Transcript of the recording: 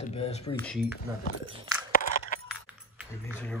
The best, pretty cheap, not the best. And these are the